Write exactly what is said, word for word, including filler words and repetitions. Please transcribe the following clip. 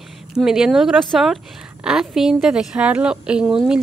Mediano grosor a fin de dejarlo en un milímetro.